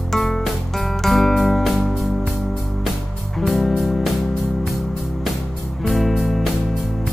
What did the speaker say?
(no speech)